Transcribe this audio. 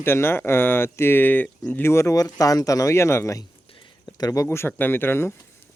त्यांना ते लिव्हरवर ताणतणाव येणार नाही. तर बघू शकता मित्रांनो.